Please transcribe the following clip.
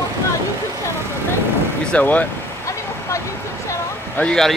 My YouTube channel, so thank you. You said what? I need one for my YouTube channel. Oh, you got a